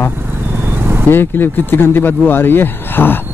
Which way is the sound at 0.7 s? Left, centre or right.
Right.